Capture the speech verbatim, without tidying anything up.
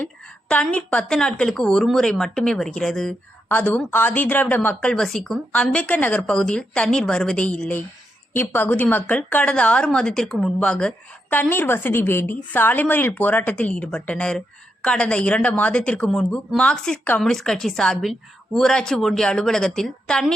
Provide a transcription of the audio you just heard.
தண்ணீர் பத்து நாட்களுக்கு ஒரு முறை மட்டுமே வருகிறது. அதுவும் ஆதிதிராவிட மக்கள் வசிக்கும் அம்பேத்கர் நகர் பகுதியில் தண்ணீர் வருவதே இல்லை. இப்பகுதி மக்கள் கடந்த ஆறு மாதத்திற்கு முன்பாக தண்ணீர் வசதி வேண்டி சாலை மறியல் போராட்டத்தில் ஈடுபட்டனர். கடந்த இரண்டு மாதத்திற்கு முன்பு மார்க்சிஸ்ட் கம்யூனிஸ்ட் கட்சி சார்பில் ஊராட்சி ஒன்றிய அலுவலகத்தில் தண்ணீர்.